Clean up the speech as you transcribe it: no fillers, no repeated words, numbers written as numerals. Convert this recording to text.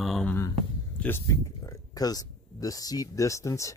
Just because the seat distance.